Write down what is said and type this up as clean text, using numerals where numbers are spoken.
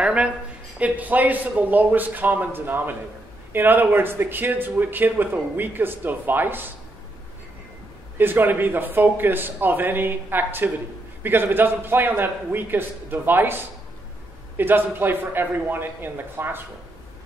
Environment, it plays to the lowest common denominator. In other words, the kid with the weakest device is going to be the focus of any activity. Because if it doesn't play on that weakest device, it doesn't play for everyone in the classroom.